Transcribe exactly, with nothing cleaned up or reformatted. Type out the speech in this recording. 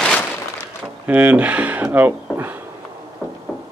And oh.